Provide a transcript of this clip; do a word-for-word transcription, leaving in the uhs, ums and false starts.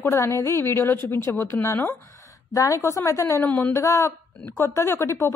అనేది ఈ వీడియోలో చూపించబోతున్నాను. దానికోసం అయితే నేను ముందుగా కొత్తది ఒకటి పోపు.